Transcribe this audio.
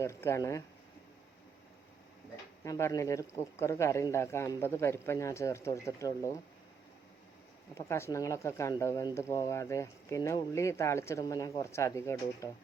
ചേർക്കുകയാണ്. ഞാൻ പറഞ്ഞില്ലേ, ഒരു കുക്കർ കറി ഉണ്ടാക്കാൻ 50 പരിപ്പ് ഞാൻ ചേർത്ത് കൊടുത്തിട്ടുള്ളൂ. അപ്പോൾ കഷ്ണങ്ങളൊക്കെ കണ്ടോ, വെന്ത് പോകാതെ. പിന്നെ ഉള്ളി താളിച്ചിടുമ്പോൾ ഞാൻ കുറച്ചധികം ഇടും കേട്ടോ.